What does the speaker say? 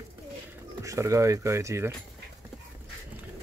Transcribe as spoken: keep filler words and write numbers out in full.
Kuşlar gayet gayet iyiler.